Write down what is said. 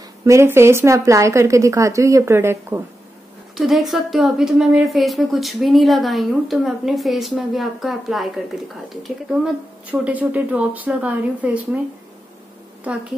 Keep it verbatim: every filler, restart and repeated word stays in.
मेरे फेस में अप्लाई करके दिखाती हूँ ये प्रोडक्ट को। तो देख सकते हो अभी तो मैं मेरे फेस में कुछ भी नहीं लगाई हूँ, तो मैं अपने फेस में अभी आपका अप्लाई करके दिखाती हूँ, ठीक है। तो मैं छोटे छोटे ड्रॉप्स लगा रही हूँ फेस में ताकि।